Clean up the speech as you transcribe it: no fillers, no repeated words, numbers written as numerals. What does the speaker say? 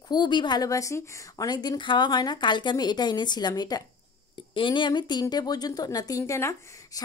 খুবই ভালোবাসি, অনেক দিন খাওয়া হয় না। কালকে আমি এটা এনেছিলাম, এটা এনে আমি 3টে পর্যন্ত, না 3টে না,